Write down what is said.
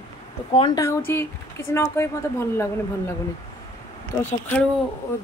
ତ କ'ଣଟା ହେଉଛି କିଛି ନ କହି ମୋତେ ଭଲ ଲାଗୁନି, ଭଲ ଲାଗୁନି। ତ ସକାଳୁ।